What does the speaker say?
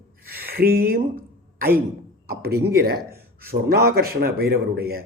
ஹ்ரீம் I'm அப்படிங்கிற சொர்ணாகர்ஷண பைரவருடைய